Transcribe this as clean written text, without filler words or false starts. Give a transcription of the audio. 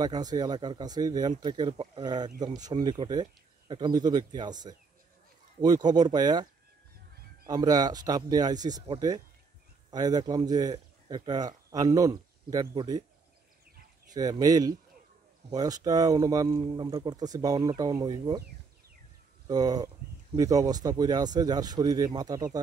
এলাকা আছে, এলাকার কাছেই রেল ট্র্যাকের একদম সন্নিকটে একটা মৃত ব্যক্তি আছে। ওই খবর পাইয়া আমরা স্টাফ নিয়ে আইসি স্পটে। আয়া দেখলাম যে একটা unknown dead body, সে মেল, বয়সটা অনুমান আমরা করতেছি 52 টাউন হইব। তো মৃত অবস্থা পড়ে আছে, যার শরীরে মাথা টাথা।